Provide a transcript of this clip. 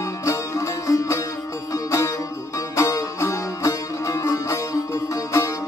Do, re, si, do, sol, sol, do, do, do, do, mi, re, re, si, do, sol, sol, do.